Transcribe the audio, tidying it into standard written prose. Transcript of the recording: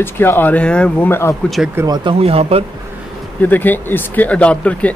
क्या आ रहे हैं वो मैं आपको चेक करवाता हूँ। यहाँ पर ये देखें, इसके अडाप्टर के